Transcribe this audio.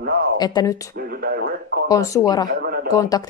Että nyt on suora kontakti.